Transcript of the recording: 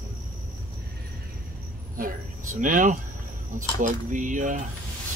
Alright, so now let's plug the